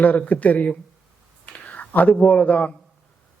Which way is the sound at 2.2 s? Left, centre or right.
Left.